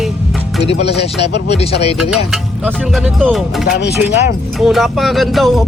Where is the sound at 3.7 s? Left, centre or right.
Left.